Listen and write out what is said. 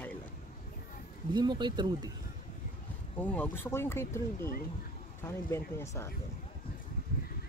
Thailand. Bili mo kay Trudy. Oo nga, gusto ko yung kay Trudy. Sana ibenta niya sa akin.